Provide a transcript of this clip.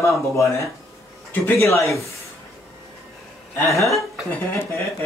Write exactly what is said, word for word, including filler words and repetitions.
Mambo bwana, eh? Tupige live. Aha.